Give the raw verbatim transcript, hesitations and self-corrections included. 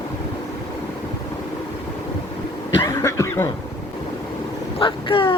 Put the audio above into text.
পাক্কা।